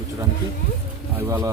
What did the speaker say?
ఇవాళ.